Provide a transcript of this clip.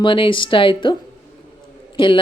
ಇಷ್ಟ ಆಯಿತು ಎಲ್ಲ.